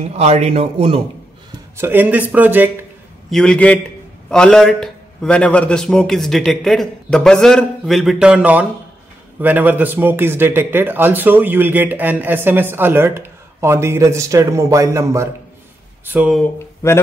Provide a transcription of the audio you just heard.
ArduinoUNO. So in this project, you will get alert whenever the smoke is detected. The buzzer will be turned on whenever the smoke is detected. Also, you will get an SMS alert on the registered mobile number. So whenever